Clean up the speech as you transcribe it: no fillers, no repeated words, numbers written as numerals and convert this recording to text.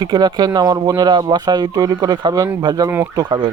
শিখে রাখেন আমার বোনেরা, বাসায় তৈরি করে খাবেন, ভেজাল মুক্ত খাবেন।